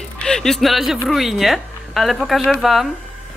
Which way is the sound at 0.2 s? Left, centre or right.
Centre.